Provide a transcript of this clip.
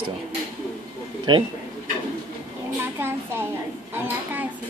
Still. Okay? You're not gonna say it. I'm not gonna see.